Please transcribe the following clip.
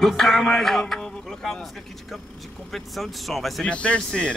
Nunca mais eu vou colocar uma música aqui de competição de som. Vai ser minha terceira.